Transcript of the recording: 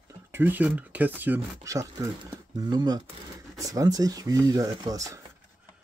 Türchen, Kästchen, Schachtel Nummer 20. Wieder etwas.